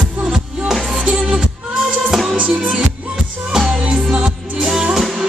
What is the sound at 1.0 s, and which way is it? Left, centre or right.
Music, right.